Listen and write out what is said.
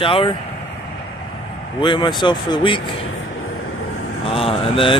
Shower, weigh myself for the week, and then